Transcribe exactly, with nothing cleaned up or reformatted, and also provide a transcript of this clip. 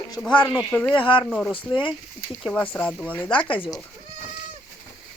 Щоб гарно пили, гарно росли і тільки вас радували, да, козьол?